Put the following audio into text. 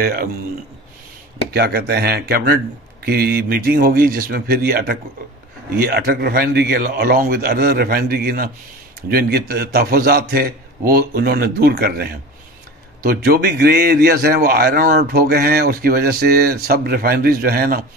क्या कहते हैं, कैबिनेट की मीटिंग होगी, जिसमें फिर ये अटक रिफाइनरी के along with other refinery की ना जो इनके तहफ़्फ़ुज़ात थे, वो उन्होंने दूर कर रहे हैं। तो जो भी ग्रे एरियाज हैं, वो आयरन आउट हो गए हैं। उसकी वजह से सब रिफाइनरीज जो है ना।